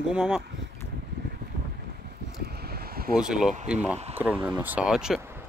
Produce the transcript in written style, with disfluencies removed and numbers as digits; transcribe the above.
Gumama. Vozilo ima krovne nosače.